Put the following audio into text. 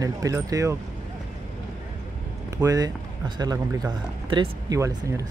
El peloteo puede hacerla complicada. 3 iguales, señores.